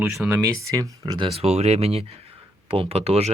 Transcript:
Благополучно на місці, жде свого времени. Помпа теж.